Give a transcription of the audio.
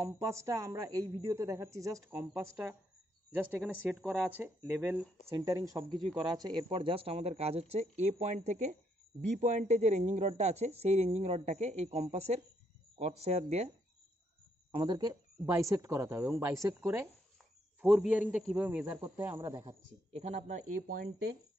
কম্পাসটা আমরা এই ভিডিওতে দেখাচ্ছি, জাস্ট কম্পাসটা জাস্ট এখানে সেট করা আছে, লেভেল সেন্টারিং সব কিছুই করা আছে। এরপর জাস্ট আমাদের কাজ হচ্ছে এ পয়েন্ট থেকে বি পয়েন্টে যে রেঞ্জিং রডটা আছে সেই রেঞ্জিং রডটাকে এই কম্পাসের কটসেয়ার দিয়ে আমাদেরকে বাইসেক্ট করাতে হবে এবং বাইসেক্ট করে ফোর বিয়ারিংটা কীভাবে মেজার করতে হয় আমরা দেখাচ্ছি। এখানে আপনার এ পয়েন্টে